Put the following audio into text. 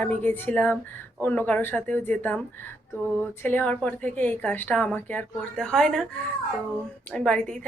আমি গেছিলাম, অন্য কারোর সাথেও যেতাম। তো ছেলে হওয়ার পর থেকে এই কাজটা আমাকে আর করতে হয় না। তো আমি বাড়িতেই।